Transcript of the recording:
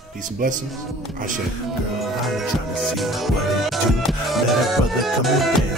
Peace and blessings. Ashe. Girl, I'm trying to see what it do. Let a brother come and dance.